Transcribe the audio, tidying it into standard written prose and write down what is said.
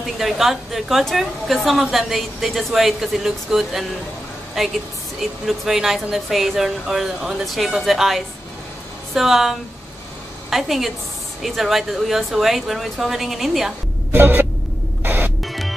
Their culture, because some of them they just wear it because it looks good and like it looks very nice on the face or on the shape of the eyes. So I think it's alright that we also wear it when we're traveling in India.